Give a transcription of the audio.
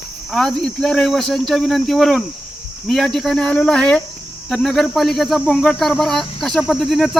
आज इथल्या रहिवाशांच्या विनंतीवरून मी या ठिकाणी आलेलो आहे. तर नगरपालिकेचा भोंगळ कारभार कशा पद्धतीने.